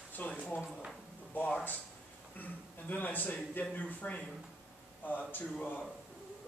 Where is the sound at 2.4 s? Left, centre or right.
Left.